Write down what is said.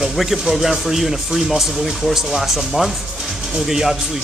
A wicked program for you and a free muscle building course that lasts a month. We'll get you absolutely